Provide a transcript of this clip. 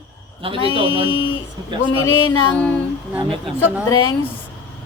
May bumili ng soft drinks.